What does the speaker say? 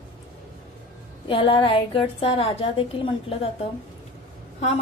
याला रायगडचा राजा देखील म्हटलं जातं. हा.